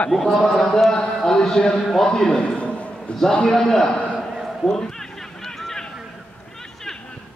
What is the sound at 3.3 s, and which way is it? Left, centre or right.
Speech, centre.